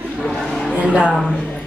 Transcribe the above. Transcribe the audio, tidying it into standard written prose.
And